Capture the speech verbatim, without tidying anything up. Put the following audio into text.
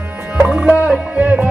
राज।